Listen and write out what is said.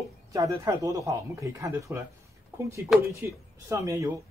加的太多的话，我们可以看得出来，空气过滤器上面有。